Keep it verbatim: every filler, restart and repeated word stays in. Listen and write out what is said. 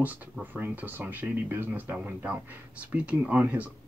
Referring to some shady business that went down. Speaking on his